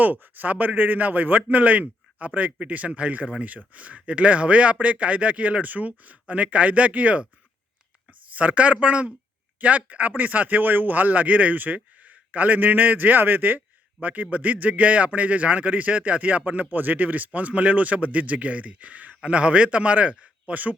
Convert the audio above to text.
સાબર ડેરીના વહીવટને લઈને આપણે એક પિટિશન ફાઇલ કરવાની છે. એટલે હવે આપણે કાયદાકીય લડશું અને કાયદાકીય સરકાર પણ ક્યાંક આપણી સાથે હોય એવું હાલ લાગી રહ્યું છે. કાલે નિર્ણય જે આવે તે, બાકી બધી જ જગ્યાએ આપણે જે જાણ કરી છે ત્યાંથી આપણને પોઝિટિવ રિસ્પોન્સ મળેલો છે બધી જ જગ્યાએથી. અને હવે તમારે પશુ